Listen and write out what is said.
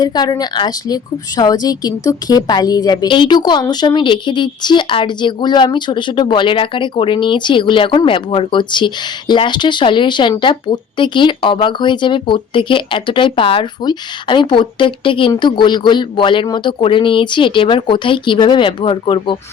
এর কারণে আসলে খুব সহজেই কিন্তু খেয়ে পালিয়ে যাবে। এইটুকু অংশ আমি রেখে দিচ্ছি, আর যেগুলো আমি ছোট ছোট বলের আকারে করে নিয়েছি এগুলো এখন ব্যবহার করছি। লাস্টের সলিউশনটা প্রত্যেকের অবাক হয়ে যাবে, প্রত্যেকে এতটাই পাওয়ারফুল। আমি প্রত্যেকটা কিন্তু গোল গোল বলের মতো করে নিয়েছি। এটা এবার কোথায় কিভাবে ব্যবহার করব।